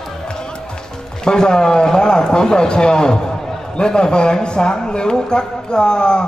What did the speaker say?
Bây giờ đã là cuối giờ chiều nên là về ánh sáng nếu các.